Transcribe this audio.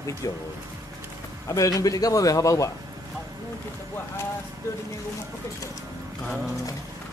Kerja. Habis ni bilik apa habis baru buat? Ni kita buat dengan rumah pekerja.